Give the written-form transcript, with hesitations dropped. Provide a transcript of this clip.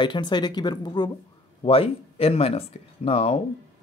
Right hand সাইডে কী বের করবো? Y n minus k. Now.